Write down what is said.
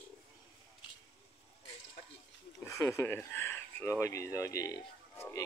Selamat pagi, selamat pagi. Okey.